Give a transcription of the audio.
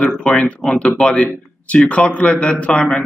point on the body. So you calculate that time and